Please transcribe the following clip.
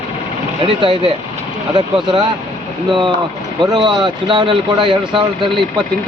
ನಡೀತಾ ಇದೆ. ಅದಕ್ಕೋಸ್ಕರ ಇನ್ನು ಬರುವ ಚುನಾವಣೆಯಲ್ಲಿ ಕೂಡ 2028.